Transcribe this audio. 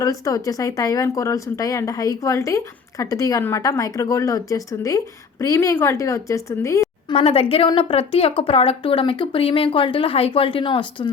కోరల్స్తో వచ్చేసాయి. Taiwan corals ఉంటాయి. And high quality కట్టుతీగ అనమాట. మైక్రో గోల్డ్లో వచ్చేస్తుంది. ప్రీమియం క్వాలిటీలో వచ్చేస్తుంది. మన దగ్గర ఉన్న ప్రతి ఒక్క ప్రోడక్ట్ కూడా మీకు ప్రీమియం క్వాలిటీలో, హై క్వాలిటీలో వస్తుంది.